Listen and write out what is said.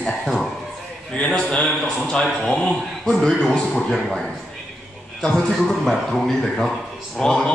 แอตเตอร์ เรียนนัสเตไม่ต้องสนใจผม ว่าเหนยโดสะกดยังไง จากแผนที่ Google Map ตรงนี้เลยครับ รอ